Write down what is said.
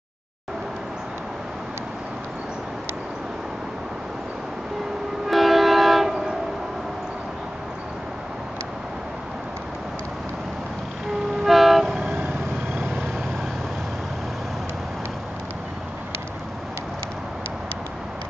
(no speech)